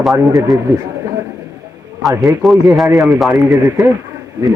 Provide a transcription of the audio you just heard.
বারিন্দে দিছি। আর হে কইছে হ্যাঁ রে আমি বারিন্দে দিতে।